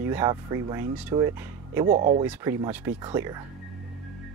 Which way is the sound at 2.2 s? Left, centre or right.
Centre.